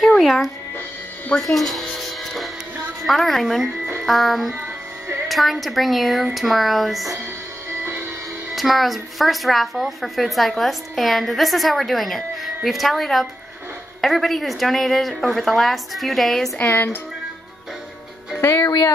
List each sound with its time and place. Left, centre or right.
0.2 s speech: centre
1.4 s music: centre
3.1 s a woman's voice: centre
8.5 s a woman's voice: centre
16.5 s speech: left
18.4 s speech: left